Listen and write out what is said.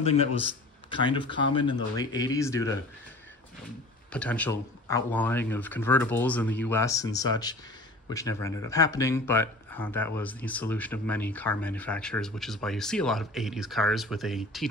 Something that was kind of common in the late 80s due to potential outlawing of convertibles in the US and such, which never ended up happening, but that was the solution of many car manufacturers, which is why you see a lot of 80s cars with a T.